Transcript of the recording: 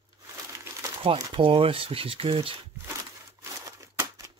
Quite porous, which is good.